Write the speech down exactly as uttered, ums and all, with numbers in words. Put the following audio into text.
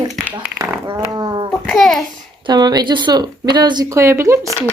Bu kız. Tamam Ece Su birazcık koyabilir misin?